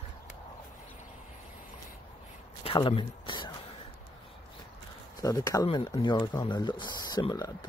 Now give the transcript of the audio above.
Calamint. So the calamint and the oregano look similar.